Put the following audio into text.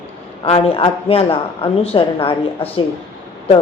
आणि आत्म्याला अनुसरणारी असेल. तर.